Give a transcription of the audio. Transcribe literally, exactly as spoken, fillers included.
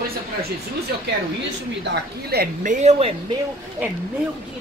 Coisa para Jesus, eu quero isso, me dá aquilo, é meu, é meu, é meu.